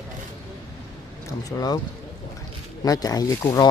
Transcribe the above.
Thông số lớn. Nó chạy dây curo.